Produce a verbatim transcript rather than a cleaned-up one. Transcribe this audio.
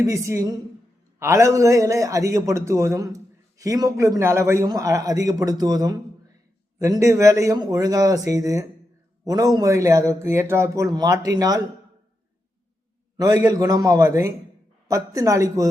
பிசியின் அளவுகளை அதிகப்படுத்துவதும் ஹீமோகுளோபின் அளவையும் அதிகப்படுத்துவதும் ரெண்டு வேளையும் ஒழுங்காக செய்து உணவு முறைகளை அதற்கு ஏற்றாற்போல் மாற்றினால் நோய்கள் குணமாவதை பத்து நாளைக்கு.